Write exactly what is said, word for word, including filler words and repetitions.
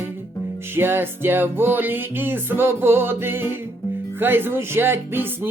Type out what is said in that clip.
Щастя, волі і свободи, хай звучать пісні.